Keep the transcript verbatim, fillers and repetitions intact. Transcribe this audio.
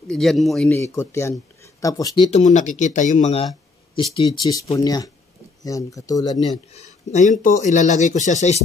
Diyan mo iniikot yan. Tapos dito mo nakikita yung mga stitches po niya. Yan, katulad niyan. Ngayon po, ilalagay ko siya sa